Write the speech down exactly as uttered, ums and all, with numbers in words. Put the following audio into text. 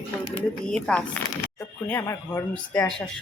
কাপড়গুলো দিয়ে কাজ ততক্ষণে আমার ঘর মুছতে আসার।